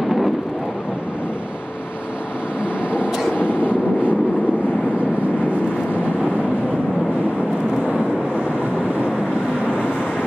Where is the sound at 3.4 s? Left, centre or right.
Right.